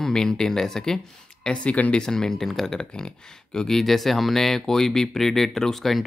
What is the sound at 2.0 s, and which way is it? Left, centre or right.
Speech, centre.